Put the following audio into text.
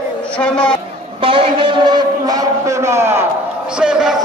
সমাজ বাইরের লোক লাগবে না। শেখ।